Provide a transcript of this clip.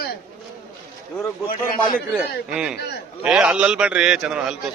ಇವರು ಗುತ್ತೂರ್ ಮಾಲೀಕ್ರಿ. ಏ, ಅಲ್ಲಲ್ ಬೇಡ್ರಿ ಚಂದ್ರ, ಅಲ್ಲಿ.